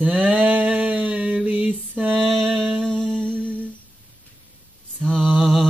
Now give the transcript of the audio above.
Seli se.